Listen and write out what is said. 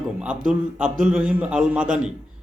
Abdul Rahim Al Madani.